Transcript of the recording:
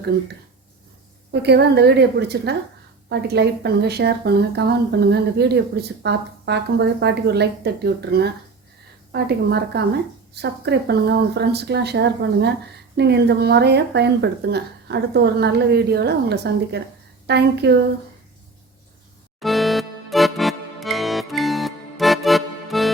இருக்குன்ட்டு. ஓகேவா? இந்த வீடியோ பிடிச்சிருந்தா பாட்டிக்கு லைக் பண்ணுங்கள், ஷேர் பண்ணுங்கள், கமெண்ட் பண்ணுங்கள். இந்த வீடியோ பிடிச்சி பார்க்கும்போதே பாட்டிக்கு ஒரு லைக் தட்டி விட்ருங்க. பாட்டிக்கு மறக்காமல் சப்ஸ்கிரைப் பண்ணுங்கள். உங்கள் ஃப்ரெண்ட்ஸுக்கெலாம் ஷேர் பண்ணுங்கள். நீங்கள் இந்த முறையை பயன்படுத்துங்க. அடுத்த ஒரு நல்ல வீடியோவில் உங்களை சந்திக்கிறேன். Thank you.